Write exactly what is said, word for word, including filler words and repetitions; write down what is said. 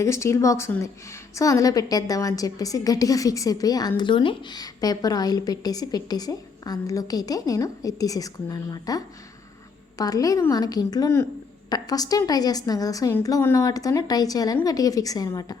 దగ్గర steel box ఉంది, so అందులో పెట్టేద్దాం అని చెప్పేసి గట్టిగా ఫిక్స్ అయిపోయి అందులోనే పేపర్ ఆయిల్ పెట్టేసి పెట్టేసి అందులోకి అయితే నేను ఇది తీసేసుకున్నాను అనమాట. పర్లేదు, మనకి ఇంట్లో first time try చేస్తున్నాం కదా, సో ఇంట్లో ఉన్న వాటితోనే ట్రై చేయాలని గట్టిగా ఫిక్స్ అయ్యాను అనమాట.